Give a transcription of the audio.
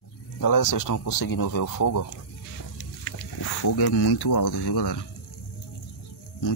Galera, vocês estão conseguindo ver o fogo, ó? O fogo é muito alto, viu, galera?